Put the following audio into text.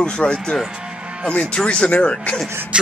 Bruce right there. I mean, Teresa and Eric.